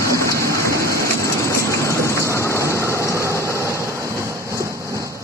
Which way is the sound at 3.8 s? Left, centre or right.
Right.